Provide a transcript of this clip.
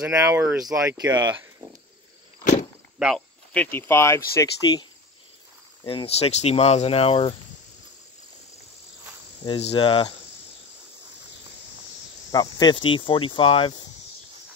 An hour is like about 55, 60, and 60 miles an hour is about 50, 45.